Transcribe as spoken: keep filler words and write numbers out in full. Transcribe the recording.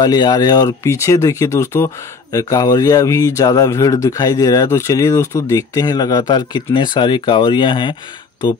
वाले आ रहे हैं। और पीछे देखिए दोस्तों कांवरिया भी ज़्यादा भीड़ दिखाई दे रहा है। तो चलिए दोस्तों देखते हैं लगातार कितने सारे कांवरिया हैं। तो।